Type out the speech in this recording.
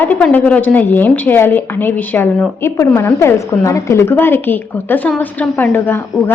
ఉగాది పండుగ రోజున ఏం చేయాలి అనే విషయాలను ఇప్పుడు మనం తెలుసుకుందాం. మన తెలుగువారికి కొత్త సంవత్సరం పండుగ.